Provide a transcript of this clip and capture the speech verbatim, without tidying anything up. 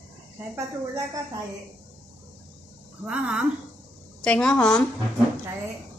ใส่ปลาทูแล้วก็ใส่หัวหอม ใส่หัวหอม ใส่